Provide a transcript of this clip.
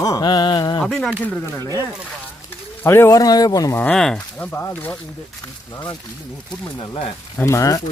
ஆ, ஆ, ஆ. அப்படின்னு நினைச்சிட்டு இருக்கேன் நானு. அப்படியே ஓரமாகவே போகணுமா? அதான்ப்பா, அது இந்த நானா இது நீங்க கூட்டிட்டு போயிருந்தேன்ல. ஆமாம்.